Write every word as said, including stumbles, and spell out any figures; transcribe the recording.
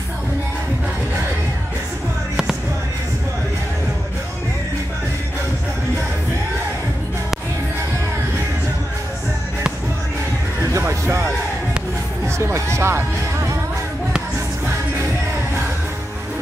Here's my shot. He's my shot.